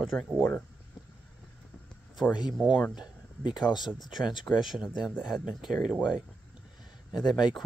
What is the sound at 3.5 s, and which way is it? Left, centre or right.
Speech, left.